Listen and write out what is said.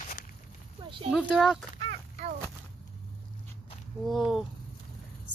Move the rock. Whoa.